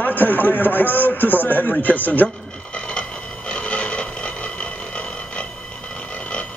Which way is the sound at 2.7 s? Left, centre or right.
Centre.